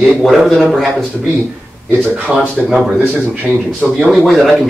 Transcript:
Whatever the number happens to be, it's a constant number. This isn't changing. So the only way that I can